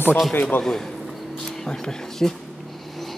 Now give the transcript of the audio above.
Foca aí o bagulho. Aqui.